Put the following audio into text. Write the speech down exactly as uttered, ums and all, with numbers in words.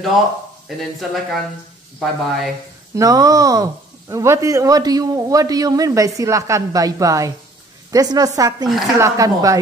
Dot and then silakan bye bye. No. What is what do you what do you mean by silakan bye bye? There's no such thing silakan bye.